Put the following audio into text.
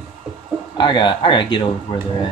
I gotta get over to where they're at.